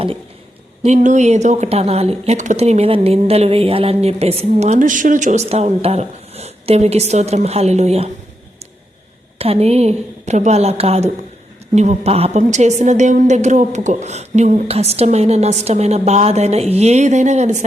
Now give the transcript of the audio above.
నిన్ను ఏదో ఒకటి అనాలి, లేకపోతే నీ మీద నిందలు వేయాలని చెప్పేసి మనుషులు చూస్తూ ఉంటారు. దేవునికి స్తోత్రం, హల్లెలూయా. కానీ ప్రభు అలా కాదు. నువ్వు పాపం చేసిన దేవుని దగ్గర ఒప్పుకో. నువ్వు కష్టమైన, నష్టమైన, బాధ అయినా ఏదైనా కానీ.